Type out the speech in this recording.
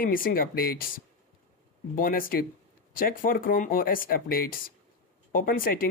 Missing updates. Bonus tip: check for ChromeOS updates. Open settings.